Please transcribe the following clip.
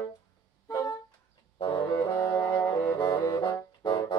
(no speech)